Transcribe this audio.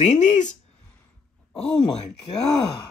Seen these? Oh my God.